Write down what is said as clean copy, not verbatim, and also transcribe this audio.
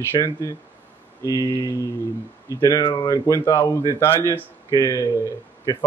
Exigente e ter em conta os detalhes que.